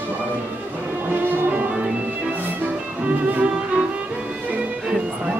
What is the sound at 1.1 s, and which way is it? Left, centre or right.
Music, right.